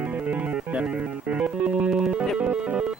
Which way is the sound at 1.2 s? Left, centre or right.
Right.